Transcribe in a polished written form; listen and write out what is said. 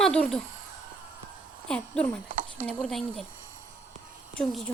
Durdu. Evet, durmadı. Şimdi buradan gidelim. Cungi.